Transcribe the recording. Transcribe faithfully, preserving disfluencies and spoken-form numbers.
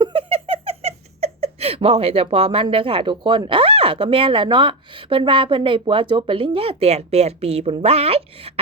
บอกให้แต่พอมันเด้อค่ะทุกคนเออก็แม่นละเนาะเพิ่นว่าเพิ่นได้ผัวจบปริญญาแปดแปดปีเพิ่นว้าย